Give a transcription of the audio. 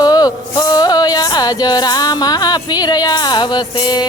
હોય, આજ રામા પીર આવશે.